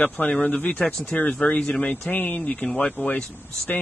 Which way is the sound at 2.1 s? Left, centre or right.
Left.